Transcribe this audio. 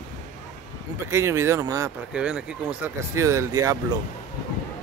Un pequeño video nomás para que vean aquí cómo está el Castillo del Diablo.